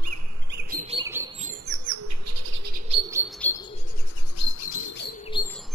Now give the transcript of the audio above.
(no speech)